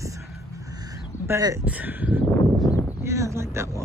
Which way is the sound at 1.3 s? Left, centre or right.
Centre.